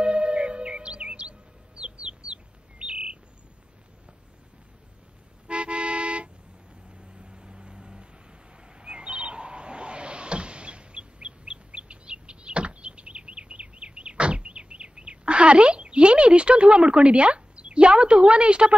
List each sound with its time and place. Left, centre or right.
0.0 s music: right
1.8 s bird: right
5.5 s vehicle: right
7.0 s vehicle: right
8.8 s a sound: right